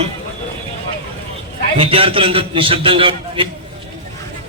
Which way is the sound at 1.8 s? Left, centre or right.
Right.